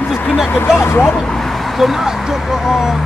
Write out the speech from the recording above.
Just connect the dots, Robert. So now it took.